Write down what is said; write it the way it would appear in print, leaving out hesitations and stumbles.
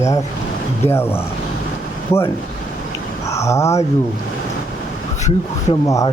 द्यावा. पण हा जो श्रीकृष्ण.